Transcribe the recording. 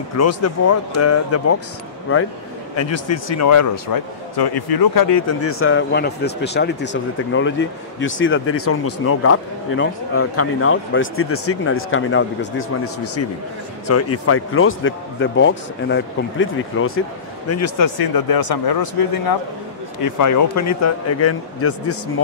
Close the board, the box, right? And you still see no errors, right? So if you look at it, and this is one of the specialities of the technology, you see that there is almost no gap, you know, coming out, but still the signal is coming out because this one is receiving. So if I close the box and I completely close it, then you start seeing that there are some errors building up. If I open it again, just this small